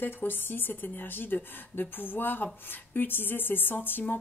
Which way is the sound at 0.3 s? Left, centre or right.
Left.